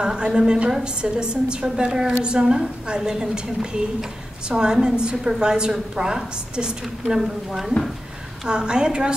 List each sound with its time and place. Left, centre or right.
0.0 s a woman's voice: centre
8.5 s a woman's voice: right